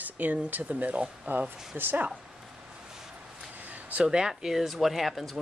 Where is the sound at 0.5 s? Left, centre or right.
Right.